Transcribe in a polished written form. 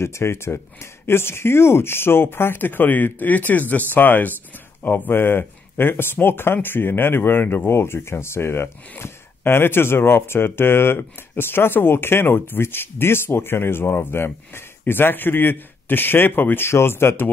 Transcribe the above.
Vegetated. It's huge, so practically it is the size of a small country in anywhere in the world, you can say that. And it is erupted. The stratovolcano, which this volcano is one of them, is actually, the shape of it shows that the